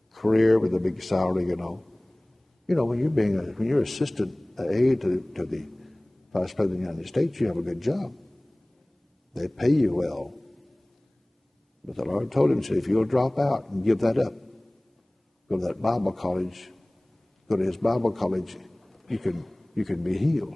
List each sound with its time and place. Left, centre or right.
0.1 s a man's voice: centre
9.3 s a man's voice: centre
11.8 s a man's voice: centre